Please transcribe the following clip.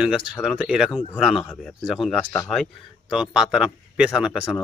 গাছটা সাধারণত এরকম ঘোরানো হবে। আপনি যখন গাছটা হয় তখন পাতাটা পেছানো পেছানো।